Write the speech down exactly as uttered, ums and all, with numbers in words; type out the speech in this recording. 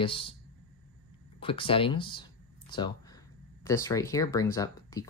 Quick settings. So this right here brings up the